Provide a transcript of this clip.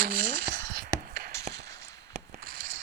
Oynuyor.